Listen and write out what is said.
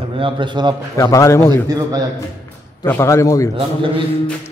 En primera persona Voy a apagar el móvil. Sentir lo que hay aquí. Voy a apagar el móvil. ¿Verdad, José Luis?